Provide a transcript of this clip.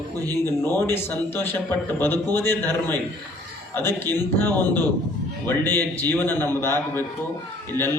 ಹಿಂಗೆ ನೋಡಿ ಸಂತೋಷಪಟ್ಟು ಬದುಕುವುದೇ ಧರ್ಮ ಇದು. ಅದಕ್ಕಿಂಥ ಒಂದು ಒಳ್ಳೆಯ ಜೀವನ ನಮ್ಮದಾಗಬೇಕು. ಇಲ್ಲೆಲ್ಲ.